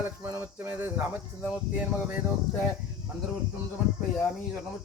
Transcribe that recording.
லக்ஷ்மணமச்சமேத ராமச்சந்திரமூர்த்தியே நமக. வேதோக்த மந்திரபுஷ்பம் சமர்ப்பயாமி.